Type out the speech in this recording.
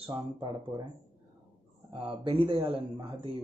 Song பாட போகிறேன். Penney Dayalan Magadhi.